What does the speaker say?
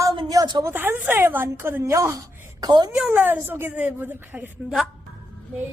다음은요, 저보다 한 살 많거든요. 건영아를 소개해 보도록 하겠습니다. 네.